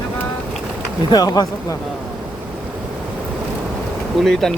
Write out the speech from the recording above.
Hindi nakapasok na. Ulitan.